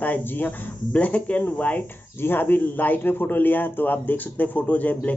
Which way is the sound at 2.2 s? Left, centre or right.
Left.